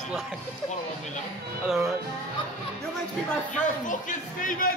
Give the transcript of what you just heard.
Like, What a one we live. Hello, right. You're meant to be my friend. You're fucking Steven!